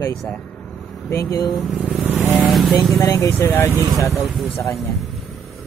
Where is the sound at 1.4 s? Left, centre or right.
Centre.